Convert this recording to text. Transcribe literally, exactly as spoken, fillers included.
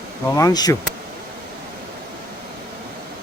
로망슈.